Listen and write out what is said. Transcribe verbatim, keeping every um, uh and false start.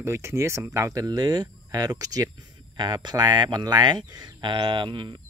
ដូចគ្នាសំដៅទៅលើរុក្ខជាតិផ្លែបន្លែអឺ។